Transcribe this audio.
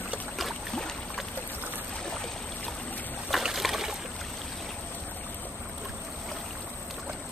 (no speech)